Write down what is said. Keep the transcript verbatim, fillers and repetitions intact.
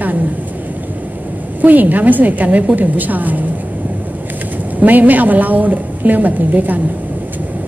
กัน ผู้หญิงถ้าไม่สนิทกันไม่พูดถึงผู้ชาย ไม่ไม่เอามาเล่าเรื่องแบบนี้ด้วยกัน